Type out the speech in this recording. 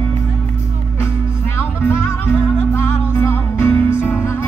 Found the bottom of the bottle's always dry.